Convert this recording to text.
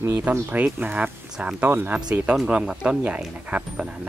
มีต้นพริกนะครับ3ต้นนะครับ4ต้นรวมกับต้นใหญ่นะครับตัวนั้น